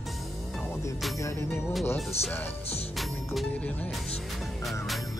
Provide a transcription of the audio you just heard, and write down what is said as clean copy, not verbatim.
I wonder if they got any more other sizes. Let me go ahead and ask. All right.